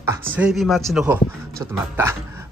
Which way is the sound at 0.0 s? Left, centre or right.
Centre.